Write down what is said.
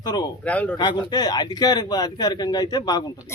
కాకుంటే అధికారికంగా అయితే బాగుంటది.